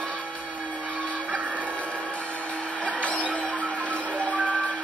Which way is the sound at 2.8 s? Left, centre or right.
Left.